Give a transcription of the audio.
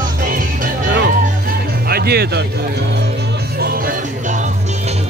А где этот?